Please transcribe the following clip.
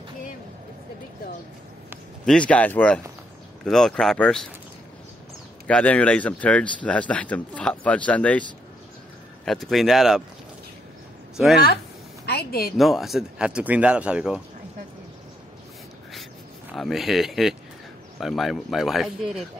Him. It's the big dog. These guys were the little crappers. Goddamn, you laid some turds last night, some fudge sundaes. Had to clean that up. So You have? I did. No, I said have to clean that up, sabi ko. I thought you. I mean, my wife. I did it.